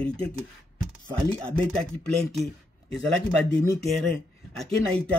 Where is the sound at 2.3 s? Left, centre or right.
Centre.